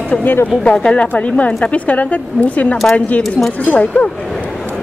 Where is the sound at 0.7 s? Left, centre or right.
Left.